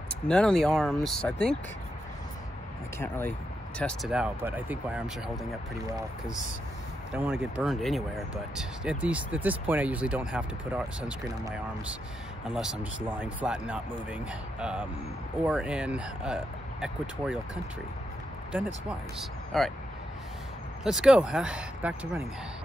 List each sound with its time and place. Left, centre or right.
0.3 s speech: centre
3.0 s speech: centre
7.1 s speech: centre
18.9 s speech: centre
20.8 s speech: centre